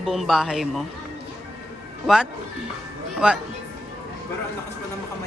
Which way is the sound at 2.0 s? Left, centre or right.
Centre.